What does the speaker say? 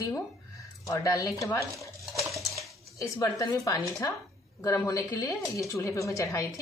हूँ और डालने के बाद इस बर्तन में पानी था गर्म होने के लिए, ये चूल्हे पे मैं चढ़ाई थी।